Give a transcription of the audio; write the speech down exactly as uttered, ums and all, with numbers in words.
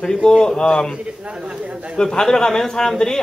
그리고 음, 그걸 받으러 가면 사람들이.